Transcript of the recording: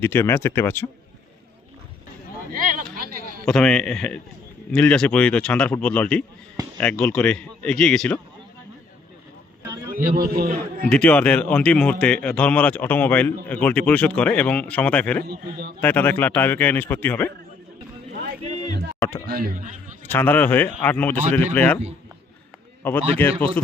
দ্বিতীয় ম্যাচ দেখতে পাচ্ছ। প্রথমে নীল জার্সি পরিহিত ছান্দার ফুটবল দলটি এক গোল করে এগিয়ে গেছিল। দ্বিতীয় অর্ধের অন্তিম মুহূর্তে ধর্মরাজ অটোমোবাইল গোলটি পরিশোধ করে এবং সমতায় ফেরে, তাই তাদের খেলা টাইব্রেকারে নিষ্পত্তি হবে। ছান্দারের হয়ে 8 নম্বর জার্সির প্লেয়ার অপরদিকে প্রস্তুত।